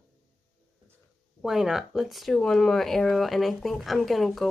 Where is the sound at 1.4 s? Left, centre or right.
Centre.